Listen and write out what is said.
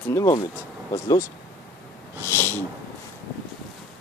Nimmer mit. Was ist los?